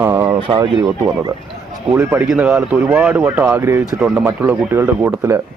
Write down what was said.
സാഹചര്യം ഒത്തു വന്നത്. സ്കൂളിൽ പഠിക്കുന്ന കാലത്ത് ഒരുപാട് വട്ടം ആഗ്രഹിച്ചിട്ടുണ്ട് മറ്റുള്ള കുട്ടികളുടെ കൂട്ടത്തിൽ.